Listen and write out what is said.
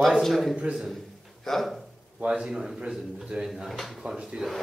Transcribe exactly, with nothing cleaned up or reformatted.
Why is he not in prison? Huh? Why is he not in prison for doing that? You can't just do that.